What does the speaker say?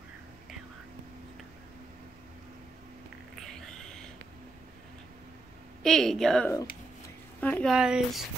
There you go. Alright guys.